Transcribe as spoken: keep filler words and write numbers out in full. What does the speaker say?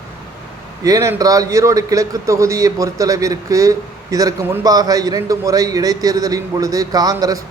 ஏனென்றால் ஈரோடு கிழக்கு தொகுதியை பொறுத்தளவிற்கு இதற்கு முன்பாக இரண்டு முறை இடைத்தேர்தலின் பொழுது காங்கிரஸ்.